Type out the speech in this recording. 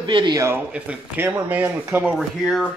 Video, if the cameraman would come over here.